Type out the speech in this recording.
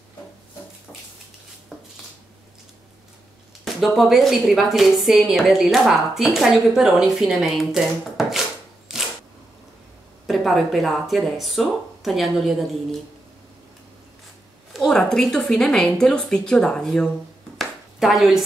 Dopo averli privati dei semi e averli lavati, taglio i peperoni finemente. Preparo i pelati adesso, tagliandoli a dadini. Ora trito finemente lo spicchio d'aglio. Taglio il